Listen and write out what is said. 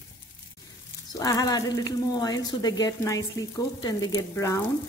So I have added a little more oil so they get nicely cooked and they get brown.